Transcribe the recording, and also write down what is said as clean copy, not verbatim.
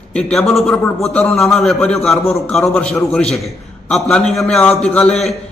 એ table ઉપર પણ પોતાનો નાના વેપારીઓ કારોબાર શરૂ કરી શકે. આ પ્લાનિંગ અમે આવતીકાલે.